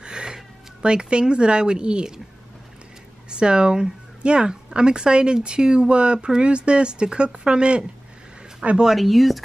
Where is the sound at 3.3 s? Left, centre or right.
Right.